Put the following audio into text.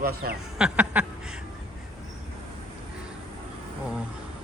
বাসা। ও।